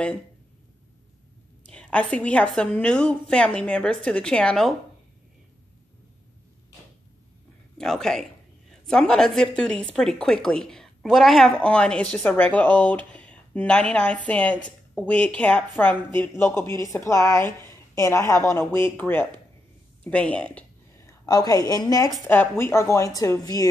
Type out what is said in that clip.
I see we have some new family members to the channel. Okay, so I'm going to zip through these pretty quickly. What I have on is just a regular old 99-cent wig cap from the local beauty supply, and I have on a wig grip band. Okay, and next up we are going to view.